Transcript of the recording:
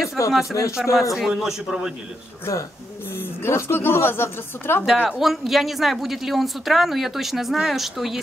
Средствах массовой информации. Мы ночью проводили все. Да. Городской голова завтра с утра будет? Да, он, я не знаю, будет ли он с утра, но я точно знаю, что есть.